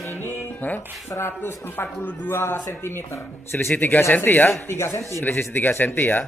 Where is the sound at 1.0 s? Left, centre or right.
Left.